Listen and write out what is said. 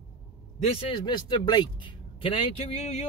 This is Mr. Blake. Can I interview you?